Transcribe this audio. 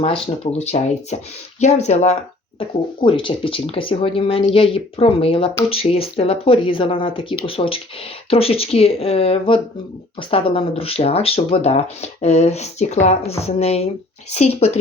Смачно виходить. Я взяла таку куряча печінка сьогодні в мене, я її промила, почистила, порізала на такі кусочки. Трошечки поставила на друшляк, щоб вода стікла з неї. Сіль потрібна.